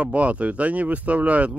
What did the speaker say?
Зарабатывают, они выставляют.